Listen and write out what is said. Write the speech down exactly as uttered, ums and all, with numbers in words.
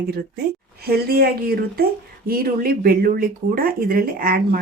ಇರುತ್ತೆ, ಹೆಲ್ದಿಯಾಗಿ ಇರುತ್ತೆ. ಈರುಳ್ಳಿ, ಬೆಳ್ಳುಳ್ಳಿ ಕೂಡ ಇದರಲ್ಲಿ ಆ್ಯಡ್.